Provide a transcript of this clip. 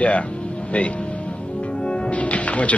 Yeah, me. I want you.